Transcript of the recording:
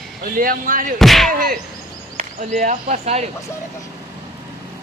અલે આ માર્યો, એ હે. અલે આ પસાડ્યો.